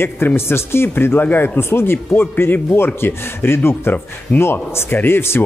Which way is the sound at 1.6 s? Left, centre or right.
Left.